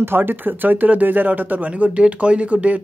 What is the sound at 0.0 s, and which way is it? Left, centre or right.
Speech, right.